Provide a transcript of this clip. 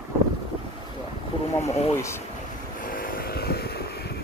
車も多いし。